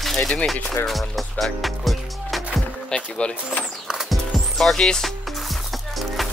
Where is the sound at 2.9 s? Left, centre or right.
Centre.